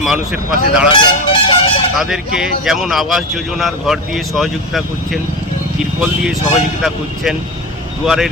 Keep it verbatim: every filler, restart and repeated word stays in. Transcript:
মানুষের পাশে দাঁড়াবেন। তাদেরকে যেমন আবাস যোজনার ঘর দিয়ে সহযোগিতা করছেন, তিরপল দিয়ে সহযোগিতা করছেন, দুয়ারের।